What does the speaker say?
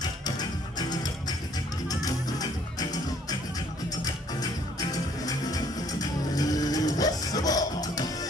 What's up?